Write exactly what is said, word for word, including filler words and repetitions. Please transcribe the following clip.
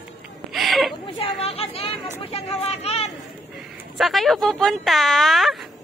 Huwag mo siya hawakan, eh. Huwag mo siyang hawakan. Saan kayo pupunta?